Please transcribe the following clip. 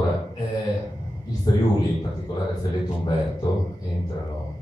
Il Friuli, in particolare Feletto Umberto, entrano